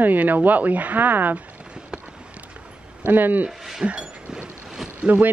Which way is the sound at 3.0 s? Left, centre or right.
Right.